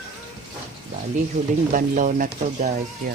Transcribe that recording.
Bali, huling banlaw na to guys. Yan.